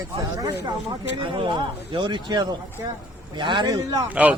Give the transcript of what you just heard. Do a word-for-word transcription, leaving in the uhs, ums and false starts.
ದೇವ್ರ ಇಚ್ಛೆ ಅದು, ಯಾರು ಹೌದು.